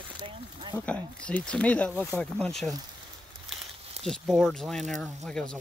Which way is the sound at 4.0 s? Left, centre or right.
Centre.